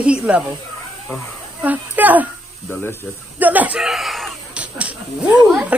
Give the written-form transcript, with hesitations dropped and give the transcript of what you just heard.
Heat level. Yeah. Delicious. Delicious. Woo.